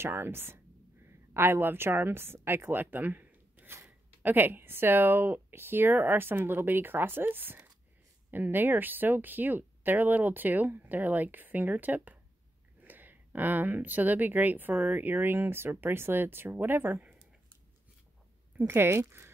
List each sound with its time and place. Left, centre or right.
0.0 s speech: right
18.6 s speech: right